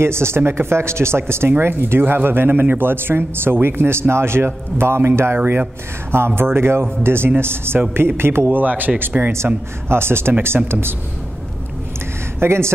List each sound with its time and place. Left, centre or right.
0.0 s speech: right
9.8 s speech: right
12.4 s speech: right